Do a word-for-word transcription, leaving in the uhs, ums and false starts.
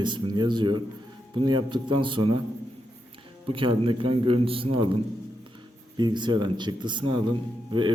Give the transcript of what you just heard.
İsmini yazıyor. Bunu yaptıktan sonra bu kağıdın ekran görüntüsünü alın. Bilgisayardan çıktısını alın ve